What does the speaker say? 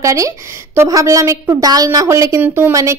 তরকারি। তো ভাবলাম একটু ডাল না হলে কিন্তু মানে